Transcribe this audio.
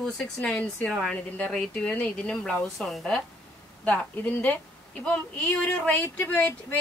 2690 ആണ് ഇതിന്റെ റേറ്റ് വരുന്നത്. ഇതിനും ബ്ലൗസ് ഉണ്ട്. ദാ ഇതിന്റെ ഇപ്പം ഈ ഒരു റേറ്റ്.